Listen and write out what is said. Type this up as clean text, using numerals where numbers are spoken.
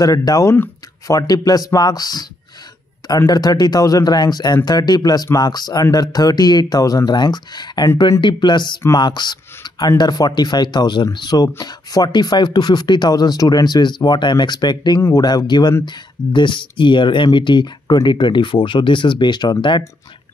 Down 40 plus marks under 30,000 ranks and 30 plus marks under 38,000 ranks and 20 plus marks under 45,000. So 45 to 50,000 students is what I am expecting would have given this year MET 2024. So this is based on that.